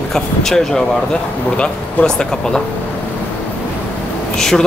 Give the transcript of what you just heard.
Bir çay ocağı vardı burada. Burası da kapalı. Şurada.